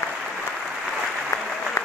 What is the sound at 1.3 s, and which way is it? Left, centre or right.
Applause, left.